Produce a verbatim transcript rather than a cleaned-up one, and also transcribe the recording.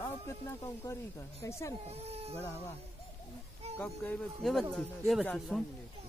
अब कितना कम करी का? कैसन कम? गड़ावा कब कहीं में। ये बच्ची, ये बच्ची सुन।